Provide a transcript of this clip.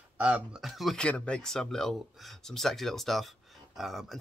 We're gonna make some sexy little stuff. And